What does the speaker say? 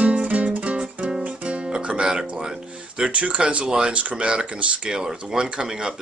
A chromatic line. There are two kinds of lines, chromatic and scalar. The one coming up